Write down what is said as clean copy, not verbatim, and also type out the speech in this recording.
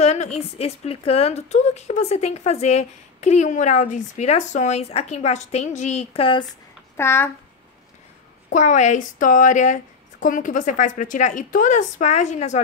Explicando tudo o que você tem que fazer. Cria um mural de inspirações. Aqui embaixo tem dicas, tá? Qual é a história, como que você faz pra tirar. E todas as páginas, olha,